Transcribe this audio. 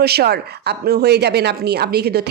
অগ্রসর আপনি হয়ে যাবেন। আপনি কিন্তু।